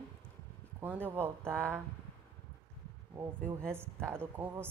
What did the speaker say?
E quando eu voltar, vou ver o resultado com vocês.